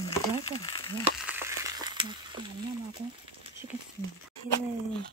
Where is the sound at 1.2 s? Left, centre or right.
Centre.